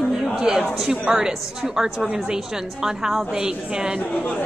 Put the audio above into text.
You give to artists, to arts organizations on how they can